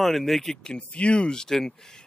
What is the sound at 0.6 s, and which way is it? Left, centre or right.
Speech, left.